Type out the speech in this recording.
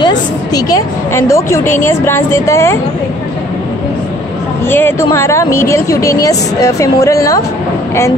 ठीक है, एंड दो क्यूटेनियस ब्रांच देता है। ये है तुम्हारा medial cutaneous femoral nerve and